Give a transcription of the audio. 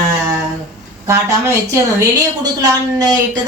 காட்டாமல் வச்சிருந்தோம். வெளியே கொடுக்கலான்னுட்டு.